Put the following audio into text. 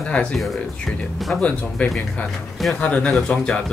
它还是有一个缺点，它不能从背面看啊，因为它的那个装甲。